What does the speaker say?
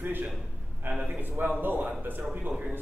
And I think it's well known, and several people here in